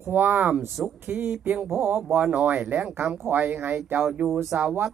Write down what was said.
ความสุขีเพียงพอบ่น้อย แลงค่ำคอยให้เจ้าอยู่สวัส